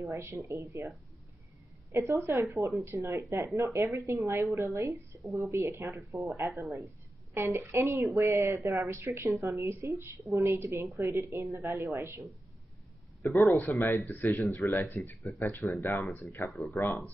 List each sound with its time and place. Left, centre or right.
0.0 s a woman's voice: right
6.1 s a woman's voice: right
7.3 s a woman's voice: right
13.2 s a man's voice: left
13.5 s speech: left
15.6 s speech: left
15.9 s speech: left
16.4 s speech: centre
16.7 s speech: left